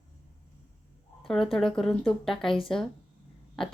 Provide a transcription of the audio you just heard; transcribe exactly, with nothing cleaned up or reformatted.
थोडं थोडं करून तूप टाकायचं. आता.